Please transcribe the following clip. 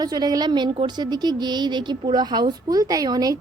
চলে গেলাম মেন কোর্সের দিকে, গিয়েই দেখি পুরো হাউসফুল, তাই অনেক।